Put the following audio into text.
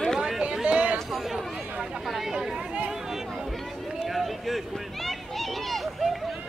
Gotta be good, Quinn.